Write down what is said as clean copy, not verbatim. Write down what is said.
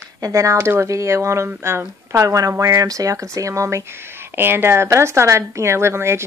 And then I'll do a video on them, probably when I'm wearing them, so y'all can see them on me. And but I just thought I'd, you know, live on the edge.